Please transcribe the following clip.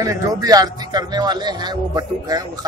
जो भी आरती करने वाले हैं वो बटुक हैं, वो।